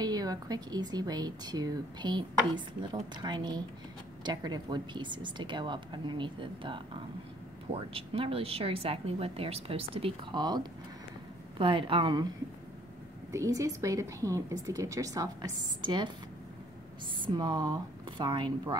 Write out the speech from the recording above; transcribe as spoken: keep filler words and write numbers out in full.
You a quick, easy way to paint these little tiny decorative wood pieces to go up underneath of the um, porch. I'm not really sure exactly what they're supposed to be called, but um, the easiest way to paint is to get yourself a stiff, small, fine brush.